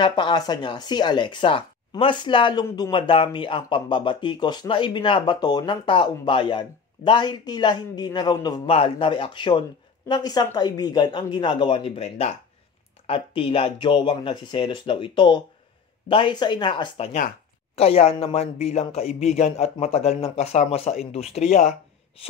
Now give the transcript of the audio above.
Pinapaasa niya si Alexa. Mas lalong dumadami ang pambabatikos na ibinabato ng taong bayan dahil tila hindi na raw normal na reaksyon ng isang kaibigan ang ginagawa ni Brenda. At tila jowang nagsiselos daw ito dahil sa inaasta niya. Kaya naman bilang kaibigan at matagal nang kasama sa industriya,